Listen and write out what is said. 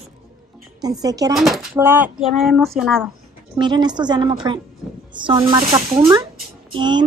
Pensé que eran flat, ya me había emocionado. Miren estos de Animal Print. Son marca Puma en